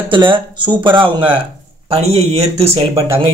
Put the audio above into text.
சூப்பராக அவங்க பணியை ஏற்று செயல்பட்டாங்க.